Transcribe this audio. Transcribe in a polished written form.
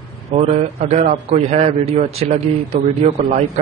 और अगर आपको यह वीडियो अच्छी लगी तो वीडियो को लाइक।